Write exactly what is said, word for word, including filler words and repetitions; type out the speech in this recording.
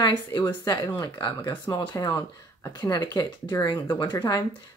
Nice. It was set in like, um, like a small town, uh, Connecticut, during the wintertime.